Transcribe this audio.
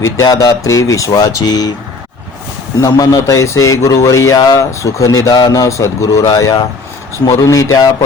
विद्यादात्री विश्वाची. नमन तैसे गुरुवर्या, सुखनिदान सद्गुरुराया, स्मरुनी त्या.